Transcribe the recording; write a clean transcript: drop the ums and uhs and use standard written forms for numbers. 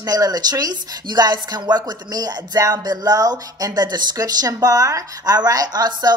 Nayla Latrice. You guys can work with me down below in the description bar. All right. Also,